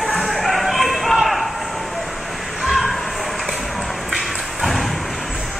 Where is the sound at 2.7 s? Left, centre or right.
Centre.